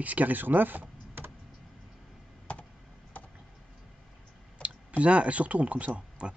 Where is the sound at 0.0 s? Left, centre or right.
Right.